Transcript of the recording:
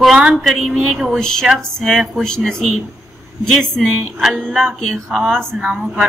कुरान करीम है कि वो शख्स है खुश नसीब जिसने अल्लाह के ख़ास नामों पर।